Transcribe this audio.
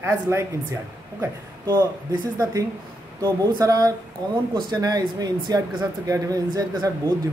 As like INSEAD. Okay, तो this is the thing. तो बहुत सारा कॉमन क्वेश्चन है इसमें INSEAD के साथ क्या डिफरेंस, INSEAD के साथ बहुत।